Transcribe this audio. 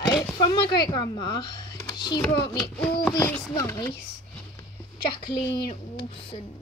From my great grandma, she brought me all these nice Jacqueline Wilson.